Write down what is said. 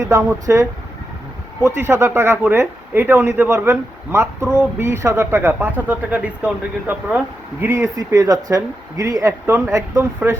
দাম হচ্ছে 25,000 টাকা করে, এইটাও নিতে পারবেন মাত্র 20,000 টাকা। 5,000 টাকা ডিসকাউন্টে কিন্তু আপনারা গিরি এসি পেয়ে যাচ্ছেন। গিরি 1 টন একদম ফ্রেশ।